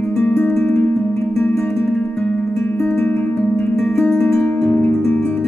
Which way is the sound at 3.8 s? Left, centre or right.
Centre.